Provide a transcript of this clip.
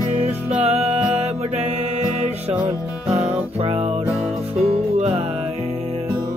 Just like my daddy's son, I'm proud of who I am.